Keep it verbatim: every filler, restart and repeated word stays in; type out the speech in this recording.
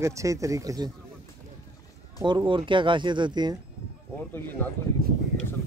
अच्छे ही तरीके से। और और क्या खासियत होती है? और तो ये नागौरी नस्ल।